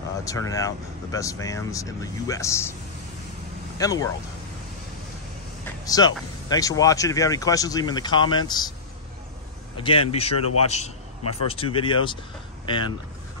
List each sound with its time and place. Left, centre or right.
0.2 s speech: centre
3.7 s speech: centre
5.9 s speech: centre
9.8 s speech: centre